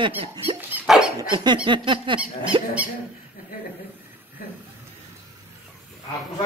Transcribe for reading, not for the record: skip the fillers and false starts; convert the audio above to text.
Aku.